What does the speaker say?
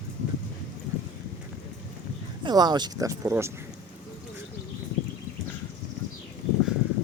І лавочки теж порожні.